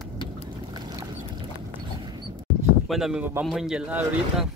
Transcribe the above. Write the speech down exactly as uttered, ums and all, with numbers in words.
Bueno amigos, vamos a enhielar ahorita.